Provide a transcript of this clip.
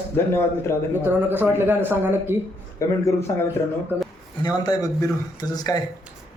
धन्यवाद मित्रा, धन्यवाद. मित्रांनो, कसं वाटलं गाणं सांगा नक्की. कमेंट करून सांगा मित्रांनो. निवांत आहे बघ बिरू, तसंच काय.